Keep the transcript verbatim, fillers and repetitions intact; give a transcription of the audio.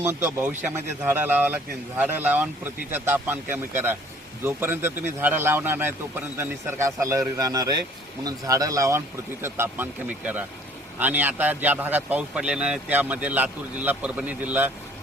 म्हणतो, भविष्यामध्ये झाडं लावावं लागतील. झाडं लावा आणि पृथ्वीचं तापमान कमी करा. जोपर्यंत तुम्ही झाडं लावणार नाही, तोपर्यंत निसर्ग असा लहरी राहणार आहे. म्हणून झाडं लावा आणि पृथ्वीचं तापमान कमी करा. आणि आता ज्या भागात पाऊस पडलेला नाही, त्यामध्ये लातूर जिल्हा, परभणी जिल्हा.